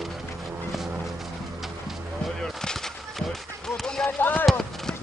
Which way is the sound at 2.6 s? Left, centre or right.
Centre.